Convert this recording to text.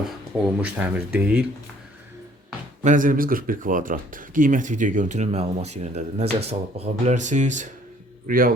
Olunmuş təmir deyil. Mənzilimiz 41 kvadratdır. Qiymət video görüntünün məlumat yerindədir. Nəzər salıb baxa bilərsiniz. Real.